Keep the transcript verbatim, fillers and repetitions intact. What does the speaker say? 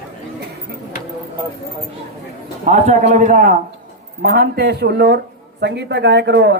ಆಶಾ ಕಲಾವಿದ ಮಹಾಂತೇಶ್ ಉಲ್ಲೂರ್, ಸಂಗೀತ ಗಾಯಕರು.